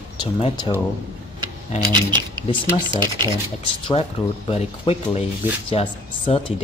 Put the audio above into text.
Tomato, and this method can extract root very quickly with just 30